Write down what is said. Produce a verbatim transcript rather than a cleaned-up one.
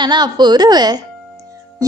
අපූර්ව.